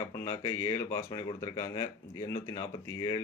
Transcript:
அப்படின்னாக்கா 7 பாஸ் பண்ணி கொடுத்துருக்காங்க. 847.